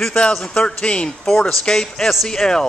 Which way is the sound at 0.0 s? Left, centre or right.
Centre.